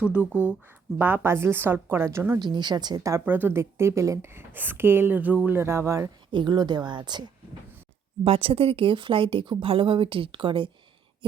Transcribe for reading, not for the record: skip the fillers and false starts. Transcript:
সুডুকু বা puzzle solve করার জন্য জিনিস আছে। তারপরে তো দেখতেই পেলেন scale, rule, rubber এগুলো দেওয়া আছে। বাচ্চাদেরকে ফ্লাইটে খুব ভালোভাবে ট্রিট করে।